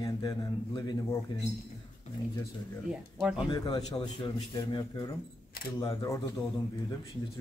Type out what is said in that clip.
And then and living and working in İngilizce söylüyorum. Yeah, working. Amerika'da çalışıyorum, işlerimi yapıyorum. Yıllardır orada doğdum, büyüdüm. Şimdi.